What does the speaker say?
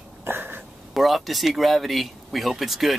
We're off to see Gravity. We hope it's good.